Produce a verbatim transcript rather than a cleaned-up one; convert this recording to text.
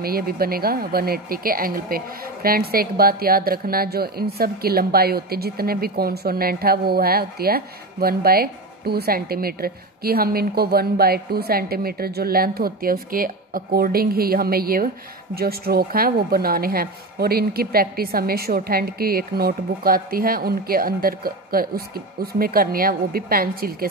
ये भी बनेगा वन एट्टी के एंगल पे। फ्रेंड्स एक बात याद रखना, जो इन सब की लंबाई होती है, जितने भी कॉन्सोनेंट है वो है होती है one by two centimetre, कि हम इनको one by two centimetre जो लेंथ होती है उसके अकॉर्डिंग ही हमें ये जो स्ट्रोक हैं वो बनाने हैं। और इनकी प्रैक्टिस हमें शॉर्ट हैंड की एक नोटबुक आती है उनके अंदर क, क, उसकी उसमें करनी है, वो भी पेंसिल के।